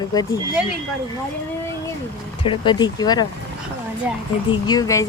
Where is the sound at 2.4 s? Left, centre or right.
Centre.